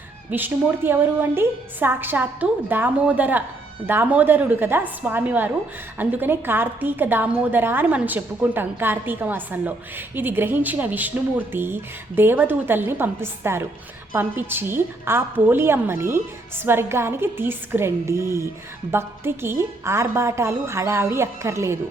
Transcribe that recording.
విష్ణుమూర్తి ఎవరు అండి? సాక్షాత్తు దామోదరుడు కదా స్వామివారు. అందుకనే కార్తీక దామోదర అని మనం చెప్పుకుంటాం కార్తీక మాసంలో. ఇది గ్రహించిన విష్ణుమూర్తి దేవదూతల్ని పంపిస్తారు. పంపించి ఆ పోలియమ్మని స్వర్గానికి తీసుకురండి. భక్తికి ఆర్భాటాలు హడావిడి అక్కర్లేదు.